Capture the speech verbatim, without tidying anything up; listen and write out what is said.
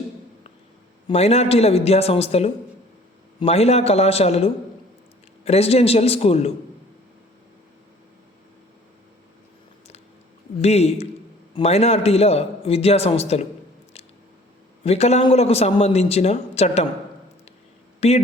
మైనార్టీల విద్యా సంస్థలు, మహిళా కళాశాలలు, రెసిడెన్షియల్ స్కూళ్ళు. బి మైనార్టీల విద్యా సంస్థలు. వికలాంగులకు సంబంధించిన చట్టం. పి.